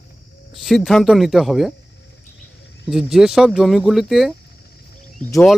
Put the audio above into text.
সিদ্ধান্ত নিতে হবে যে যেসব জমিগুলিতে জল।